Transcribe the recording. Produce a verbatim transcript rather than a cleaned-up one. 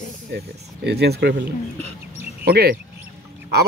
F S, এই change করে ফেললাম। ওকে।